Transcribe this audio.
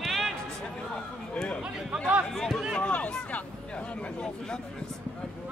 Ja.